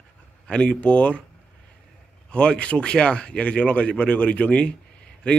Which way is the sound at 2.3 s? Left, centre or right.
Left.